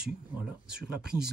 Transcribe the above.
Voilà, sur la prise.